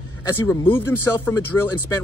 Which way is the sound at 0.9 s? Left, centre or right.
Centre.